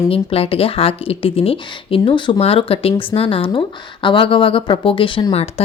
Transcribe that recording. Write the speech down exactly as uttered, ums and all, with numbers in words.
Hanging ಪ್ಲ್ಯಾಟ್ಗೆ ಹಾಕಿ ಇಟ್ಟಿದ್ದೀನಿ. ಇನ್ನೂ ಸುಮಾರು ಕಟಿಂಗ್ಸ್ನ ನಾನು ಅವಾಗವಾಗ ಪ್ರಪೋಗೇಷನ್ ಮಾಡ್ತಾ.